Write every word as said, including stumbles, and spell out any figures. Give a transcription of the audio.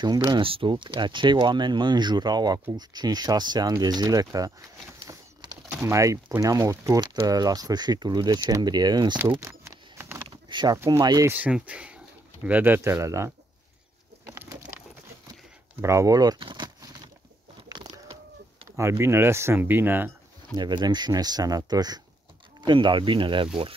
Umblă în stupi. Acei oameni mă înjurau acum cinci șase ani de zile că mai puneam o turtă la sfârșitul lui decembrie în stup și acum ei sunt vedetele, da? Bravo lor! Albinele sunt bine, ne vedem și noi sănătoși când albinele vor.